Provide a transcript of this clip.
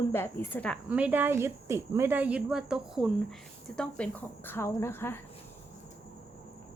แบบอิสระไม่ได้ยึดติด ไม่ได้ยึดว่าตัวคุณจะต้องเป็นของเขานะคะ